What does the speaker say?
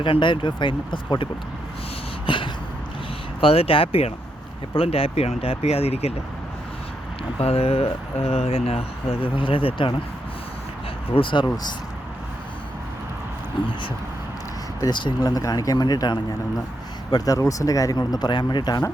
2000 രൂപ ഫൈൻ ഇപ്പോൾ സ്പോട്ടിൽ കൊടുത്തു. അപ്പോൾ അത് ടാപ്പ് ചെയ്യണം, എപ്പോഴും ടാപ്പ് ചെയ്യണം, ടാപ്പ് ചെയ്യാതിരിക്കല്ലേ. അപ്പോൾ അത് എന്നാ, അത് വളരെ തെറ്റാണ്. Rules are rules. അപ്പോൾ ജസ്റ്റ് നിങ്ങളൊന്ന് കാണിക്കാൻ വേണ്ടിയിട്ടാണ് ഞാനൊന്ന് ഇവിടുത്തെ റൂൾസിന്റെ കാര്യങ്ങളൊന്ന് പറയാൻ വേണ്ടിയിട്ടാണ്.